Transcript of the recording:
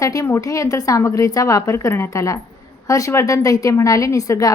मोठ्या यंत्रसामग्रीचा वापर करण्यात आला. हर्षवर्धन दहिते म्हणाले, निसर्ग.